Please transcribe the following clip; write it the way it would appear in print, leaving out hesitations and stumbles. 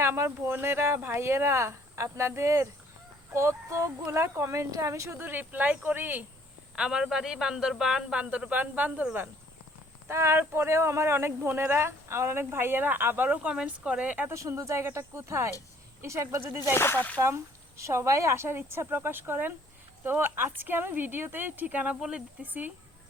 আমার বোনেরা, ভাইয়েরা, আপনাদের কতগুলা কমেন্টে আমি শুধু রিপ্লাই করি, আমার বাড়ি বান্দরবান, বান্দরবান, বান্দরবান। তারপরেও আমার অনেক বোনেরা, আমার অনেক ভাইয়েরা আবারও কমেন্টস করে, এত সুন্দর জায়গাটা কোথায়, এসে একবার যদি যাইতে পারতাম। সবাই আসার ইচ্ছা প্রকাশ করেন। তো আজকে আমি ভিডিওতে ঠিকানা বলে দিতেছি।